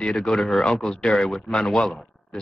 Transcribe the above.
To go to her uncle's dairy with Manuela.